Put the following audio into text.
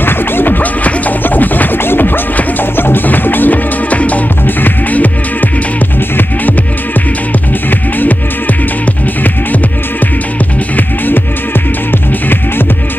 (no speech)